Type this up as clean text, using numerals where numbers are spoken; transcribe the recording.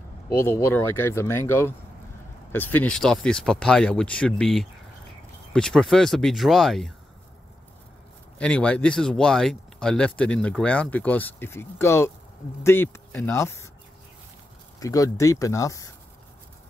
All the water I gave the mango has finished off this papaya, which prefers to be dry. Anyway, this is why I left it in the ground, because if you go deep enough,